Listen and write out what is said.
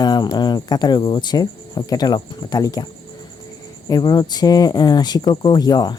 কাতালগ হচ্ছে ক্যাটালগ, তালিকা। এরপর হচ্ছে শিকোকো হিয়।